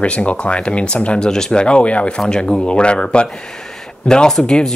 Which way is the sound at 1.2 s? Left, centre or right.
Centre.